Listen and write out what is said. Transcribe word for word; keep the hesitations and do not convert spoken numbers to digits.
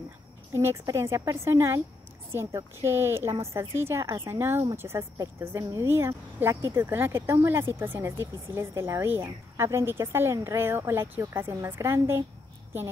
En mi experiencia personal, siento que la mostacilla ha sanado muchos aspectos de mi vida, la actitud con la que tomo las situaciones difíciles de la vida. Aprendí que hasta el enredo o la equivocación más grande tiene